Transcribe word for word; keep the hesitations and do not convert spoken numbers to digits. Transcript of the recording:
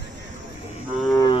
(no speech)